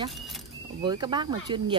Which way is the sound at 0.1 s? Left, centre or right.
Centre.